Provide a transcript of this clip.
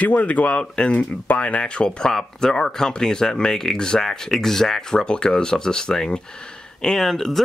If you wanted to go out and buy an actual prop, there are companies that make exact replicas of this thing, and